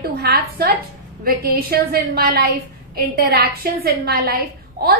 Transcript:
To have such vacations in my life, interactions in my life. All.